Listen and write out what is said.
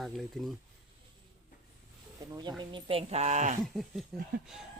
ากเลยทีนี้ แต่หนูยังไม่มีแป้งทา